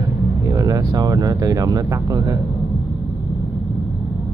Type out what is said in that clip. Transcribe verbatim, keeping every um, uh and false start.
Khi mà nó sôi nó tự động nó tắt luôn ha.